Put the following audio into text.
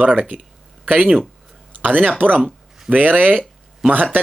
ഖബറടക്കി കഴിഞ്ഞു. അതിനപ്പുറം വേറെ മഹത്തര.